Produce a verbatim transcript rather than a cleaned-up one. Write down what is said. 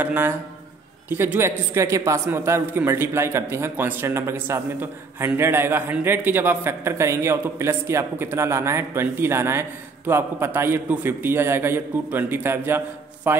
करना है, ठीक है। जो एक्स स्क्वायर के पास में होता है उसकी मल्टीप्लाई करते हैं कांस्टेंट नंबर के साथ में, तो हंड्रेड आएगा। हंड्रेड के जब आप फैक्टर करेंगे और तो प्लस के आपको कितना लाना है, ट्वेंटी लाना है। तो आपको पता है ये टू फिफ्टी आ जाएगा, ये to twenty five जा फाइव।